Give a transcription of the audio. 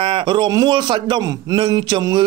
រមួលសាច់ដុំ និងជំងឺ